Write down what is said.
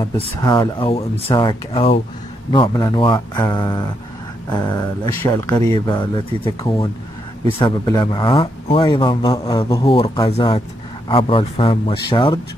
بإسهال أو إمساك أو نوع من أنواع الأشياء القريبة التي تكون بسبب الأمعاء، وأيضا ظهور غازات عبر الفم والشرج.